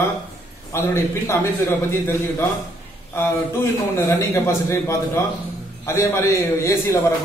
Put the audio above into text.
அதனுடைய பின் அமைப்புகளை பற்றியும் தெரிஞ்சுக்கிட்டோம். 2 in 1 running கெப்பாசிட்டியும் பார்த்துட்டோம். அதே மாதிரி ஏசியில் வர.